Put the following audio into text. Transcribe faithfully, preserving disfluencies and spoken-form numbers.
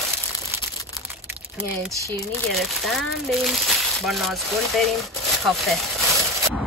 شیرینی گرفتم، بریم با نازگل بریم کافه.